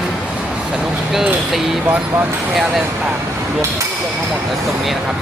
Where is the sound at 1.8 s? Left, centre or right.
Right.